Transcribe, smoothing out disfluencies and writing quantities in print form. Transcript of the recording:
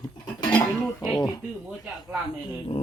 ไปรูดใจ โอ้ ตื้อมัวจะกล้ามเลย